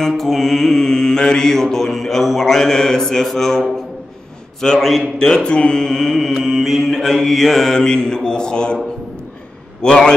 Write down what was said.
منكم مريضا أو على سفر فعدة من أيام أخر.